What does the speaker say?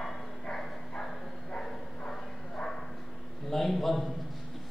Line 1.